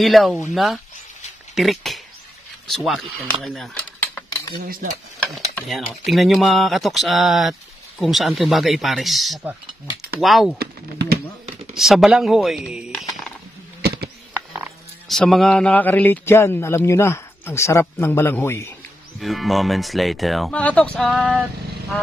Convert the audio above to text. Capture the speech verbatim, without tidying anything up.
Ilaw na tirik. Suwaki. Yan, na. Yung isda. Ayan, oh. Tingnan nyo mga katoks at kung saan ito bagay ipares. Wow! Sa balanghoy. Sa mga nakaka-relate dyan, alam nyo na, ang sarap ng balanghoy. Few moments later. Mga katoks, at